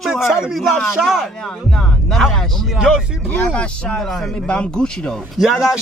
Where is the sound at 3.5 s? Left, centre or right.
Left.